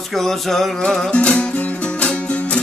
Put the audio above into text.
Калашаргъа.